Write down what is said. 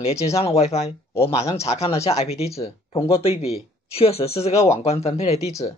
连接上了 WiFi，我马上查看了下 IP 地址，通过对比，确实是这个网关分配的地址。